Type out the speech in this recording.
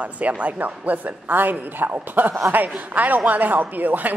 See, I'm like, no, listen, I need help. I don't want to help you. I